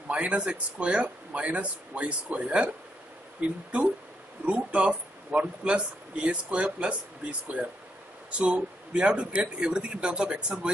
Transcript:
Minus x square minus y square into root of 1 plus a square plus b square. So we have to get everything in terms of x and y.